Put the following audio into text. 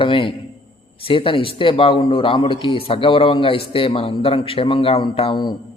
సీతని ఇస్తే బాగుండు, రాముడికి సగౌరవంగా ఇస్తే మనందరం క్షేమంగా ఉంటాము.